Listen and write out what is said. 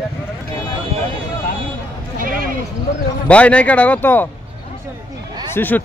ভাই নাইকাটা কত? 66।